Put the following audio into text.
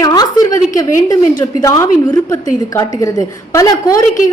ஆசீர்வதிக்க வேண்டும் என்ற பிதாவின் விருப்பத்தை இது காட்டுகிறது. பல கோரிக்கைகள்.